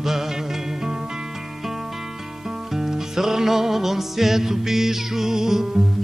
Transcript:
Crno ovom svijetu pišu.